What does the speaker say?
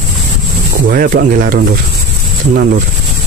Gua ya plak nggih laron, Lur. Tenan, Lur.